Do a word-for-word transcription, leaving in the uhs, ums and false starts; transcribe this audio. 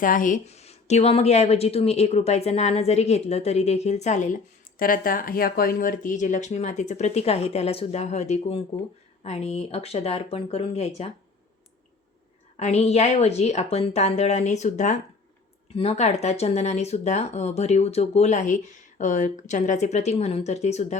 आहे. किंवा मग याऐवजी तुम्ही एक रुपयाचं नाणं जरी घेतलं तरी देखील चालेल. तर आता ह्या कॉईनवरती जे लक्ष्मी मातेचं प्रतीक आहे त्यालासुद्धा हळदी कुंकू आणि अक्षदा अर्पण करून घ्यायच्या. आणि याऐवजी आपण तांदळाने सुद्धा न काढता चंदनाने सुद्धा भरीव जो गोल आहे चंद्राचे प्रतीक म्हणून तर ते सुद्धा.